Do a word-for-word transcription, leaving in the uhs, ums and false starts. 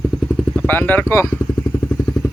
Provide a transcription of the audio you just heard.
Napandar ko.